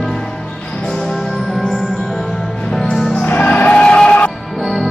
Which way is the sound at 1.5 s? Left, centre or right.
Centre.